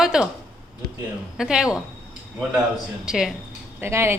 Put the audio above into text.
તો નથી આવ્યો. નથી આવ્યો? મોડા આવશે. છે તો કાંઈ નહીં.